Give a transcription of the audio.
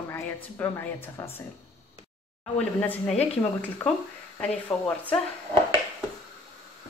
معايا، تبعوا معايا التفاصيل. أول البنات هنايا كما قلت لكم راني فورته.